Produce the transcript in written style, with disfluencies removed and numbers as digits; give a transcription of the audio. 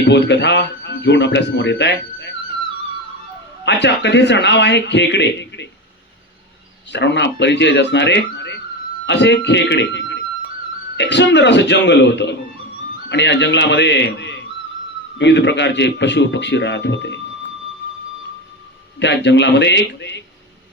बोधकथा घेऊन आपल्या समोर येत आहे. आजच्या कथेचं नाव आहे खेकडे. सर्वांना परिचय असणारे असे खेकडे. एक सुंदर असं जंगल होतं आणि या जंगलामध्ये विविध प्रकारचे पशु पक्षी राहत होते. त्या जंगलामध्ये एक